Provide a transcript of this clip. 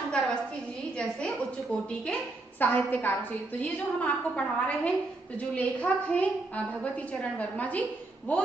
शंकर अवस्थी जी जैसे उच्च कोटि के साहित्यकारों से। तो ये जो हम आपको पढ़ा रहे हैं, तो जो लेखक हैं भगवती चरण वर्मा जी, वो